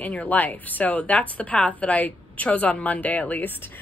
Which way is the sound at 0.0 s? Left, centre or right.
Left.